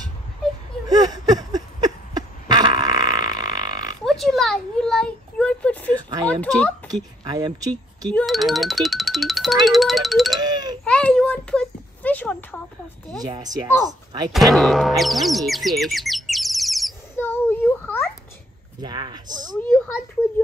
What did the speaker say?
What you like? You want to put fish on top? I am cheeky. I am cheeky. I am cheeky. So you want to put fish on top of this? Yes, yes. Oh. I can eat fish. So you hunt? Yes. You hunt with your